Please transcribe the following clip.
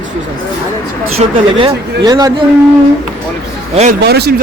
İstiyorsan. Tişörtlerle gel. Gel hadi. Evet, Barış imza.